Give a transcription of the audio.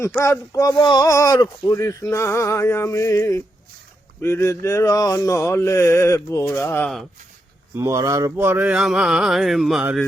হাত কবর খুঁড়িস নাই আমি পীড়িতের নলে পোড়া, মরার পরে আমায় মারি।